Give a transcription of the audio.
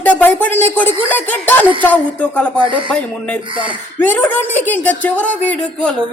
భయపడి నీ కొడుకు గడ్డాను చావుతో కలపాడే భయము నేర్పుతాను. వీరుడు నీకు ఇంకా చివర వీడుకోలు.